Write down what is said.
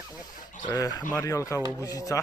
Mariolka Łobuzica.